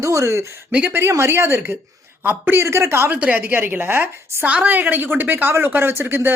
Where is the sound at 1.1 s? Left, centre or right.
Right.